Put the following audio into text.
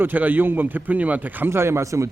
제가 이홍범 대표님한테 감사의 말씀을.